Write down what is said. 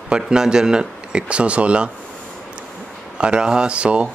Patna general 116, Araha 100।